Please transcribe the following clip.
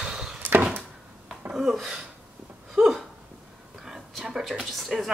Oof. Whew. God, temperature just is